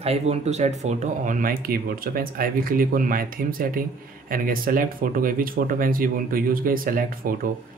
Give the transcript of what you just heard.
I want to set photo on my keyboard. So friends, I will click on my theme setting and guys select photo guys, which photo friends you want to use guys, select photo.